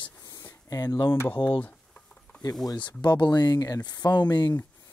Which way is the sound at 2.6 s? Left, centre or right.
Left.